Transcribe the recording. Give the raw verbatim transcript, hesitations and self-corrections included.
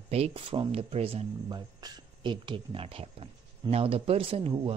Back from the prison, but it did not happen. Now the person who